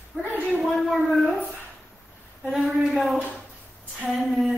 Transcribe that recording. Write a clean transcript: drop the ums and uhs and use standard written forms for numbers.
We're gonna do one more move, and then we're gonna go 10 minutes.